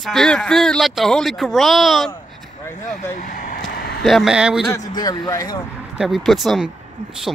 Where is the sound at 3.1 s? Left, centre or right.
Left.